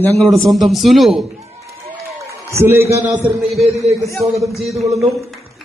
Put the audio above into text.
ഞങ്ങളുടെ സ്വന്തം സുലൈഖ നാസറിനെ ഈ വേദിയിലേക്ക് സ്വാഗതം ചെയ്തുകൊള്ളുന്നു.